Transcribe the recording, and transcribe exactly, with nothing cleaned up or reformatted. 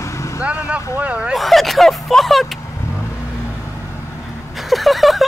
Not enough oil, right? What the fuck?